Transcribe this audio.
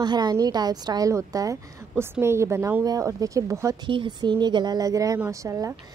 महारानी type style होता है उसमें ये बना हुआ है। और देखिए बहुत ही हसीन ये गला लग रहा है माशाल्लाह।